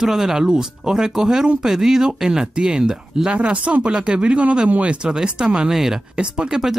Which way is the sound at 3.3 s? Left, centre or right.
Right.